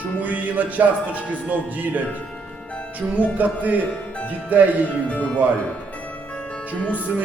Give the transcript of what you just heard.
Чому її на часточки знов ділять? Чому кати дітей її вбивають? Чому сини